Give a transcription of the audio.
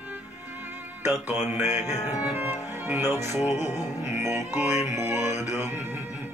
Ta còn em nóc phố mồ côi mùa đông.